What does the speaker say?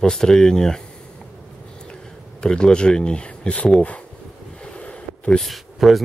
Построение предложений и слов. То есть